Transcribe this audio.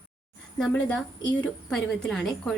നമ്മളിതാ ഈ ഒരു പരുവത്തിലാണ്.